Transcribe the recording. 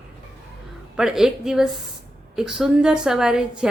પણ એક દિવસ એક સુંદર સવારે.